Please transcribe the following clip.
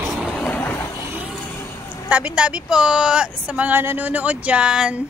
Tabi-tabi po sa mga nanonood dyan.